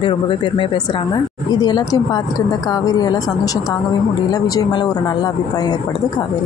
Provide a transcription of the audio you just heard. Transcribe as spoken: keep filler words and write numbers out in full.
ரொம்பவே பெருமையாக பேசுகிறாங்க. இது எல்லாத்தையும் பார்த்துட்டு இருந்த காவேரியால் சந்தோஷம் தாங்கவே முடியல. விஜய் மேலே ஒரு நல்ல அபிப்பிராயம் ஏற்படுது காவேரி.